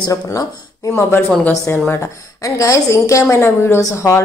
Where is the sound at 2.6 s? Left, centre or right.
Left.